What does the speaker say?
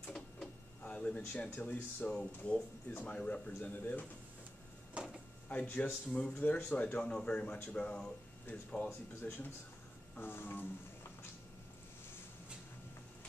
I live in Chantilly, so Wolf is my representative. I just moved there, so I don't know very much about his policy positions.